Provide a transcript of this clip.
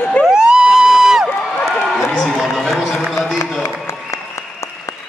Buenísimo, nos vemos en un ratito.